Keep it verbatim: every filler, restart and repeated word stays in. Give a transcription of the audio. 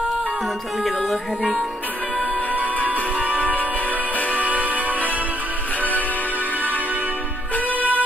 And I'm starting to get a little headache.